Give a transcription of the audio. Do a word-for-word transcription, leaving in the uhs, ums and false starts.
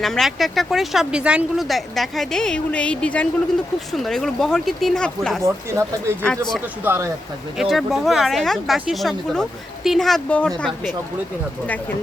আমরা একটা একটা করে সব ডিজাইনগুলো দেখাই দেই। এইগুলো এই ডিজাইনগুলো কিন্তু খুব সুন্দর। এগুলো বহর কি তিন হাত প্লাস? আপু, এটা বহর তিন হাত থাকবে। এই যে এটার আচ্ছা। বহরটা শুধু আড়াই হাত থাকবে। এটা অল্প এটার বহর আড়াই হাত, বাকি সবগুলো তিন হাত বহর হ্যাঁ, বাকি থাকবে। সবগুলোই তিন হাত বহর। দেখেন।